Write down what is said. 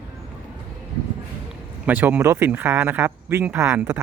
มาชมรถสินค้านะครับ วิ่งผ่านสถา